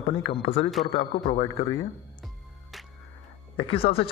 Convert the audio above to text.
Company compulsory तौर पे आपको प्रोवाइड कर रही है। 21 साल से।